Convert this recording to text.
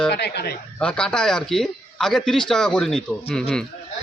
কাটায় আর কি, আগে 30 টাকা করে নিত। হুম হুম।